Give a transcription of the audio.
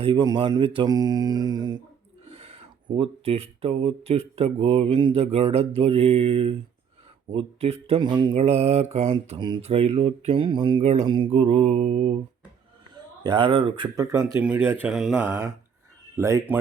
ದೈವಮಾನ್ವಿತಂ. ಉತ್ತಿಷ್ಟ ಉತ್ತಿಷ್ಟ ಗೋವಿಂದ ಗರುಡಧ್ವಜೇ ಉತ್ತಿಷ್ಟ ಮಂಗಳಕಾಂತಂ ತ್ರೈಲೋಕ್ಯಂ ಮಂಗಳಂ ಗುರು. ಯಾರು ಕ್ಷಿಪ್ರಕ್ರಾಂತಿ ಮೀಡಿಯಾ ಚಾನಲ್ನ ಲೈಕ್ ಮಾಡಿ.